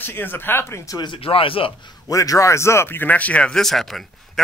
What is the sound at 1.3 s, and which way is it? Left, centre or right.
Speech, left.